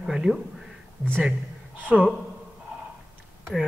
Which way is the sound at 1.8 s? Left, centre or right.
Right.